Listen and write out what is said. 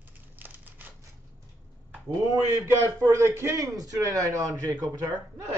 We've got for the Kings, 299 Anze Kopitar.